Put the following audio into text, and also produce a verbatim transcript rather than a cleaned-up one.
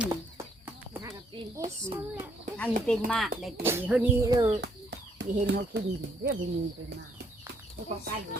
หากับเป็น ทางนี้เป็นมากได้ปีนี้เท่านี้เลย มีเห็นเขาขี้ดินเรื่องมีเป็นมาก แล้วก็ใกล้